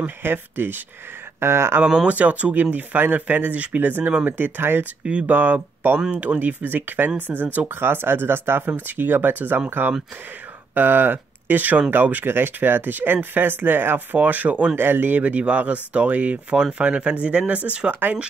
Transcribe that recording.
Heftig. Aber man muss ja auch zugeben, die Final Fantasy Spiele sind immer mit Details überbombt und die Sequenzen sind so krass, also dass da 50 GB zusammenkamen, ist schon, glaube ich, gerechtfertigt. Entfessle, erforsche und erlebe die wahre Story von Final Fantasy, denn das ist für ein